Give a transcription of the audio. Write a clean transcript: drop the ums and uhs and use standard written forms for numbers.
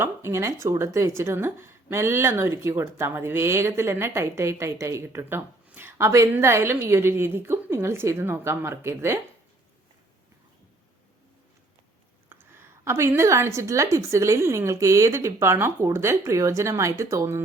ഇങ്ങനെ ചൂടത്ത് വെച്ചിട്ടൊന്ന് മെല്ലെ ഒന്ന് ഒരുക്കി കൊടുത്താൽ മതി. വേഗത്തിൽ തന്നെ ടൈറ്റായി ടൈറ്റായി കിട്ടും കേട്ടോ. അപ്പോൾ എന്തായാലും ഈ ഒരു രീതിക്കും നിങ്ങൾ ചെയ്ത് നോക്കാൻ മറക്കരുത്. അപ്പോൾ ഇന്ന് കാണിച്ചിട്ടുള്ള ടിപ്സുകളിൽ നിങ്ങൾക്ക് ഏത് ടിപ്പാണോ കൂടുതൽ പ്രയോജനമായിട്ട് തോന്നുന്നത്.